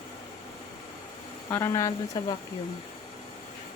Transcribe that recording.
Parang nandun sa vacuum.